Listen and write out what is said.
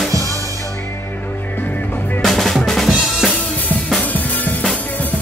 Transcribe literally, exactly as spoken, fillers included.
(no speech)